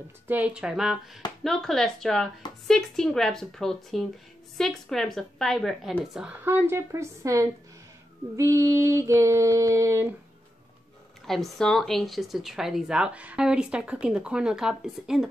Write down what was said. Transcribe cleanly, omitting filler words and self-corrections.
Today, try them out. No cholesterol, 16 grams of protein, 6 grams of fiber, and it's 100% vegan. I'm so anxious to try these out. I already start cooking the corn on the cob. It's in the